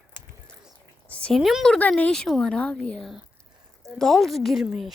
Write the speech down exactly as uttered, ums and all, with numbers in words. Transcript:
Senin burada ne işin var abi ya? Dal girmiş.